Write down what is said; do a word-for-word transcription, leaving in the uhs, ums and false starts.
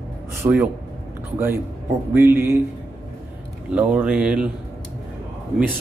Suyok. Ito guys, pork belly, laurel, miso.